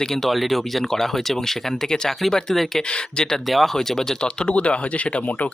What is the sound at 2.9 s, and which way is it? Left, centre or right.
Speech, left.